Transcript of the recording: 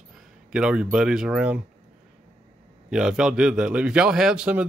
Get all your buddies around. Yeah, if y'all did that, if y'all have some of